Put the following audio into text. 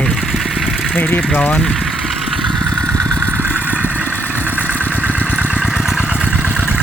ไม่รีบร้อน